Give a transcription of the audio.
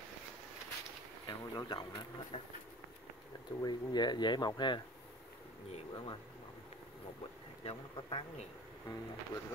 Em có chỗ trồng nó hết đất. Anchovy cũng dễ mọc ha. Nhiều lắm anh. Một bịch hạt giống nó có 8.000. Ừ. Một bên.